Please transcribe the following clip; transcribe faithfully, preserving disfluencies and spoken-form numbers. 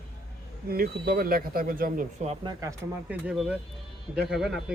নিখুঁতভাবে লেখা থাকবে জমজম। সো আপনার কাস্টমারকে যেভাবে দেখাবেন আপনি।